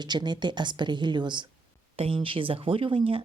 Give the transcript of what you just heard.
Спричинити аспергільоз та інші захворювання.